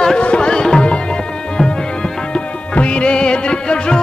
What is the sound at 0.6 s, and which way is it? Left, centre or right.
Tabla, centre.